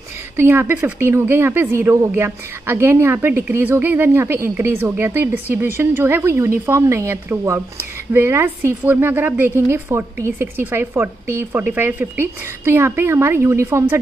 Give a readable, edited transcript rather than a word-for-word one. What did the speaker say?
तो यहाँ पे 15 हो गया, यहाँ पे 0 हो गया, अगेन यहाँ पे डिक्रीज हो गया, इधर यहाँ पे इंक्रीज हो गया। तो ये डिस्ट्रीब्यूशन जो है वो यूनिफॉर्म नहीं है through out. Where as C4 में अगर आप देखेंगे 40, 65, 40, 45, 50, तो यहाँ पे हमारा यूनिफॉर्म सा।